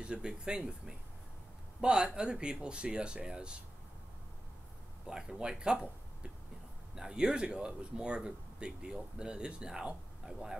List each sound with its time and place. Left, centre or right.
0.0 s speech: centre
5.0 s speech: centre